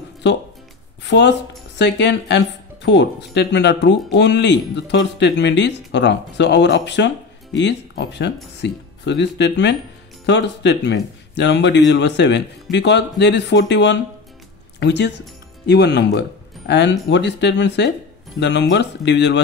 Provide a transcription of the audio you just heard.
So first, second and fourth statement are true, only the third statement is wrong. So our option is option C. So this statement, third statement, the number divisible by 7, because there is 41 which is even number, and what is statement say? The numbers divisible by